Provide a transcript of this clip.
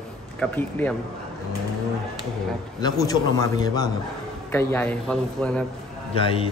กับพลิกเหลี่ยม โอ้โหแล้วคู่ชกเรามาเป็นไงบ้างครับ ไก่ใหญ่พอสมควรครับ ใหญ่